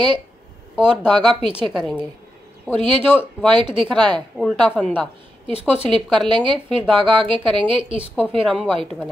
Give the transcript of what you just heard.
और धागा पीछे करेंगे और ये जो वाइट दिख रहा है उल्टा फंदा, इसको स्लिप कर लेंगे, फिर धागा आगे करेंगे, इसको फिर हम वाइट बनाएंगे।